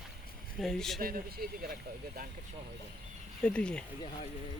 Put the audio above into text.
এই এদিকে।